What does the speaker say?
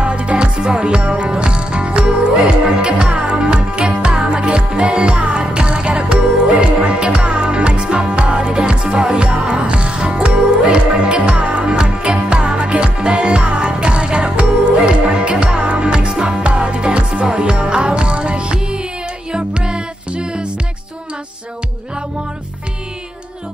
Dance for you. Ooh, ma che va, ma che va, ma che bella. Gotta get a ooh, ma che va, makes my body dance for ya. Ooh, ma che va, ma che va, ma che bella. Gotta get a ooh, ma che va, makes my body dance for you. I wanna hear your breath just next to my soul. I wanna feel.